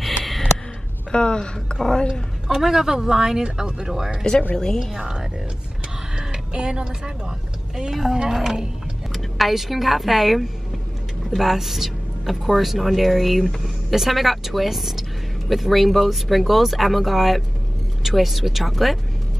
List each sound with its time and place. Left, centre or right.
0.0 s a sound: centre
1.1 s speech: left
2.4 s speech: centre
4.2 s speech: left
4.9 s speech: centre
6.1 s a sound: right
8.1 s speech: centre